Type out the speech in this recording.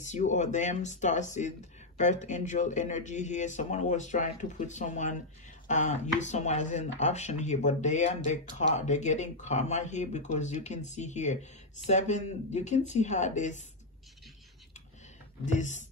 You or them, starseed, earth angel energy here. Someone was trying to put someone, use someone as an option here, but they and their car, they're getting karma here, because you can see here seven. You can see how this.